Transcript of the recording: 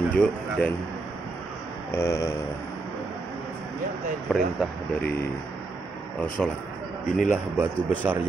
Petunjuk dan perintah dari sholat. Inilah batu besar.